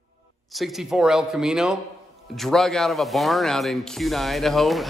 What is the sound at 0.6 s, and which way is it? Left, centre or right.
Speech, centre.